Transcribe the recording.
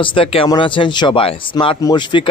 অবস্থা, কেমন আছেন সবাই? স্মার্ট মুশফিক।